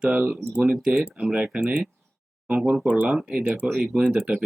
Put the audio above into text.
গণিতের আমরা এখানে অঙ্কন করলাম। এই দেখো, এই গণিতেরটা।